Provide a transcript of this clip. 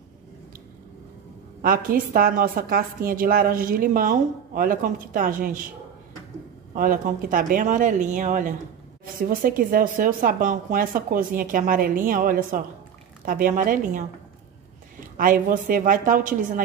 Aqui está a nossa casquinha de laranja de limão. Olha como que tá, gente. Olha como que tá bem amarelinha, olha. Se você quiser o seu sabão com essa corzinha aqui amarelinha, olha só. Tá bem amarelinha, ó. Aí você vai tá utilizando.